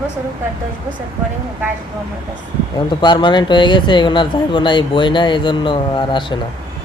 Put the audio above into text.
বছর হোক আর 10 বছর পরে হোক আসবো আমার কাছে। এখন তো পার্মানেন্ট হয়ে গেছে, এখন আর যাইবো না, এই বই না, এই জন্য আর আসে না।